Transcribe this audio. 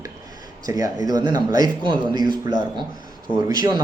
சரியா? இது வந்து நம்ம லைஃப்க்கும் அது வந்து யூஸ்ஃபுல்லாக இருக்கும். ஸோ ஒரு விஷயம்.